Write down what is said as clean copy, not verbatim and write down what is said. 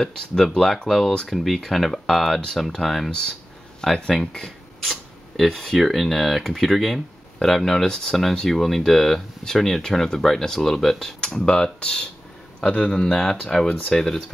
The black levels can be kind of odd sometimes, I think, if you're in a computer game. That I've noticed sometimes you will need to, you sort of need to turn up the brightness a little bit. But other than that, I would say that it's